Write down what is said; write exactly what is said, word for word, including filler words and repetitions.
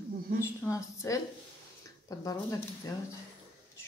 Значит, у нас цель подбородок сделать.